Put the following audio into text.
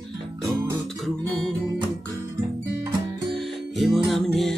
Тот круг, его нам не.